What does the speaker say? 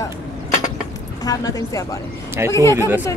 I have nothing to say about it. I told you that's.